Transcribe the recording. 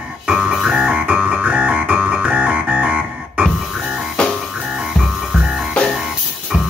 (no speech)